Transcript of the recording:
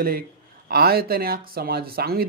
ආයතනයක්, සමාජ.